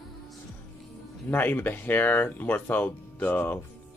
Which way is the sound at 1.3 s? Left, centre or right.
Left.